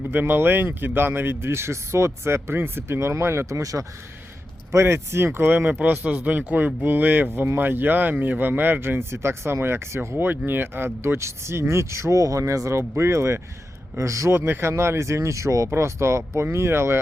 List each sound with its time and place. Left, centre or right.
0.1 s speech: right
4.7 s speech: right
14.3 s speech: right
15.7 s speech: right